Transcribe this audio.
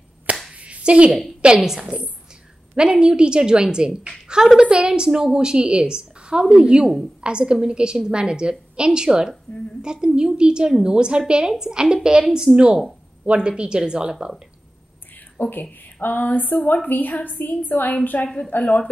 So Heeral, tell me something. When a new teacher joins in, how do the parents know who she is? How do you, as a communications manager, ensure that the new teacher knows her parents and the parents know what the teacher is all about? Okay. So what we have seen, so I interact with a lot